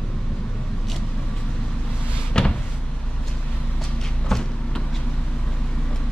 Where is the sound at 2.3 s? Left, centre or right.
Left.